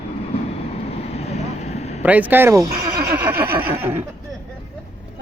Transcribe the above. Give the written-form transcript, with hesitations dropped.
Price काय रे भाऊ?